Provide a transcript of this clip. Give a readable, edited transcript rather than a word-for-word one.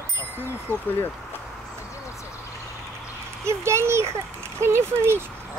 А сыну сколько лет? 11. Евгений Ханифович.